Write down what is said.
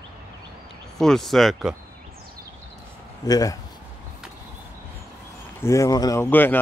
Full circle. Yeah. Yeah, man, I'm going.